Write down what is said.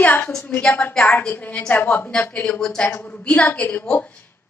आप social media पर प्यार देख रहे हैं, चाहे वो अभिनव के लिए हो, चाहे वो रुबीना के लिए हो।